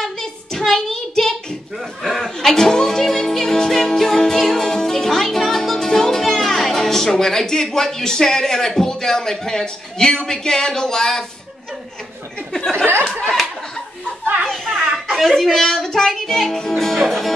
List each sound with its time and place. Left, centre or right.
0.0 s child singing: centre
2.0 s chuckle: centre
2.3 s music: centre
12.5 s speech: centre
13.2 s a sound: centre
14.2 s children playing: right
14.5 s children playing: centre
15.1 s music: centre